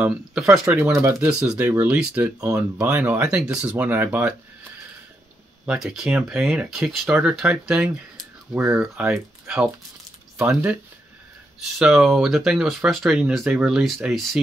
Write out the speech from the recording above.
The frustrating one about this is they released it on vinyl. I think this is one that I bought like a campaign, a Kickstarter type thing, where I helped fund it. So the thing that was frustrating is they released a